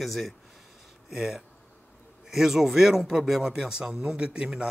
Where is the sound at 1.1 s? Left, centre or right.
Centre.